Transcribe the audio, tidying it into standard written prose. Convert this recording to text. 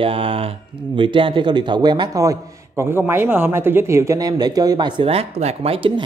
ngụy trang trên con điện thoại que mắt thôi. Còn cái con máy mà hôm nay tôi giới thiệu cho anh em để chơi bài Slack là con máy chính.